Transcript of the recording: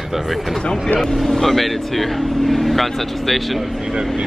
That we can. I made it to Grand Central Station.